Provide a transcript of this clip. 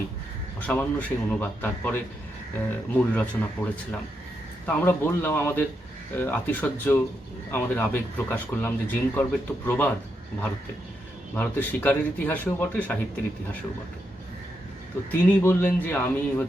অসামান্য সেই অনুবাদ, তারপরে মূল রচনা পড়েছিলাম। তো আমরা বললাম, আমাদের আতিশয্য, আমাদের আবেগ প্রকাশ করলাম যে জিম করবেট তো প্রবাদ ভারতে, ভারতের শিকারের ইতিহাসেও বটে, সাহিত্যের ইতিহাসেও বটে। তো তিনি বললেন যে আমি